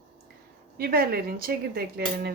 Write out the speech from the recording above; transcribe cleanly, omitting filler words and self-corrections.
Biberlerin çekirdeklerini